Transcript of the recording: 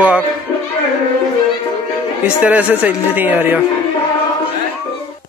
आप इस तरह से चल रही तैयारियाँ।